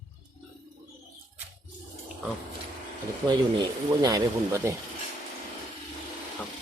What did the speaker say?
เอา อันนี้มาอยู่นี่ ว่าใหญ่ไปพุ่นเบิดนี่ ครับ